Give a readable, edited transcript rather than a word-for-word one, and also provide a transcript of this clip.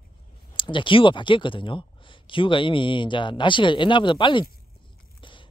이제 기후가 바뀌었거든요. 기후가 이미 이제 날씨가 옛날보다 빨리.